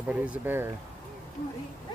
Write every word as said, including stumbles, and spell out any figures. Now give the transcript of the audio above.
But he's a bear.